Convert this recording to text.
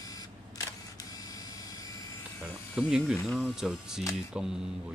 係啦，咁影完啦就自動會。